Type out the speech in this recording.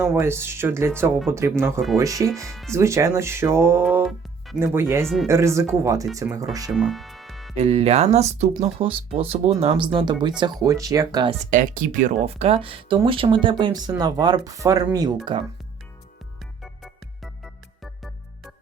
Увазі, що для цього потрібно гроші, звичайно, що не боязнь ризикувати цими грошима. Для наступного способу нам знадобиться хоч якась екіпіровка, тому що ми тепаємося на варп фармілка.